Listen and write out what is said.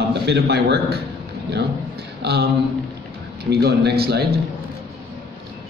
A bit of my work. Can we go to the next slide?